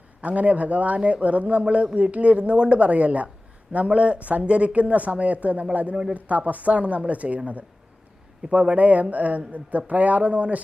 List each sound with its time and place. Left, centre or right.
0.2 s speech: right